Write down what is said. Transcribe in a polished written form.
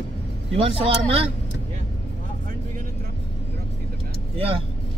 You want shawarma? Yeah. Aren't we gonna drop Tita Beth? Yeah.